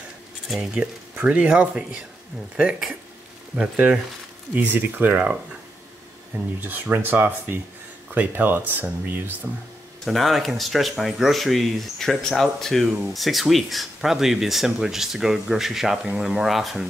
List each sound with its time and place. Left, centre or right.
0.8 s speech: centre
6.6 s speech: right
9.5 s speech: centre
10.0 s speech: centre